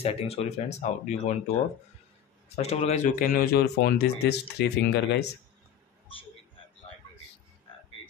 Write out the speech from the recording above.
Setting, sorry friends, how do you want to off? First of all guys, you can use your phone this three finger guys.